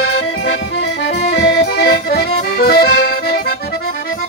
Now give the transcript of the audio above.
(no speech)